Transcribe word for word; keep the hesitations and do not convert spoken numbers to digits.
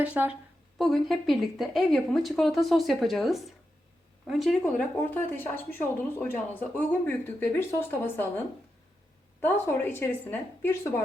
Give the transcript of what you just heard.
Arkadaşlar, bugün hep birlikte ev yapımı çikolata sos yapacağız. Öncelik olarak orta ateşi açmış olduğunuz ocağınıza uygun büyüklükte bir sos tavası alın. Daha sonra içerisine bir su bardağı